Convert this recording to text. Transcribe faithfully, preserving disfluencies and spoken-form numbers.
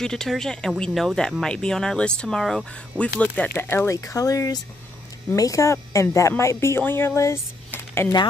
Detergent, and we know that might be on our list tomorrow. We've looked at the L A Colors makeup, and that might be on your list. And now